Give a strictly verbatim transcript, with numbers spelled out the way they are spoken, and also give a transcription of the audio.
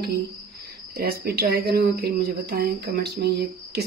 की recipe try करें और फिर मुझे बताएं कमेंट्स में ये किस।